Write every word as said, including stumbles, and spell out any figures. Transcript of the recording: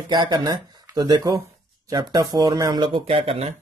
क्या करना है, तो देखो चैप्टर फोर में हम लोग को क्या करना है।